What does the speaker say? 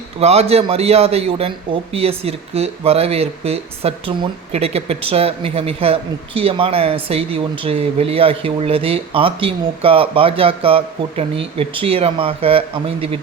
ராஜ மரியாதையுடன் ஓபிஎஸ்ஸிற்கு வரவேற்பு. சற்று முன் கிடைக்கப்பெற்ற மிக மிக முக்கியமான செய்தி ஒன்று வெளியாகியுள்ளது. அதிமுக பாஜக கூட்டணி வெற்றிகரமாக அமைந்துவிட்டது.